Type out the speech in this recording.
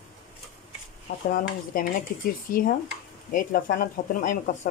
حطينا لهم فيتامينات كتير فيها. يا ريت لو فعلا تحط لهم اي مكسرات.